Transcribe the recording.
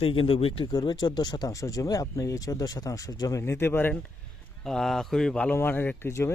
কিন্তু বিক্রি করবে 14 শতাংশ জমি। আপনি এই 14 শতাংশ জমি নিতে পারেন, খুবই ভালো মানের একটি জমি।